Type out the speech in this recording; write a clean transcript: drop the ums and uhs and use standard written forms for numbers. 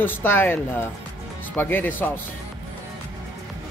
Style spaghetti sauce.